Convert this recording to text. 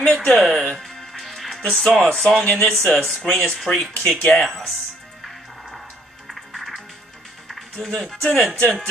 Admit the song in this screen is pretty kick-ass.